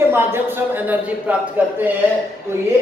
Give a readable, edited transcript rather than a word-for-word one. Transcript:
माध्यम से हम एनर्जी प्राप्त करते हैं। तो ये।